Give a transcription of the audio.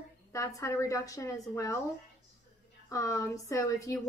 That's had a reduction as well. So if you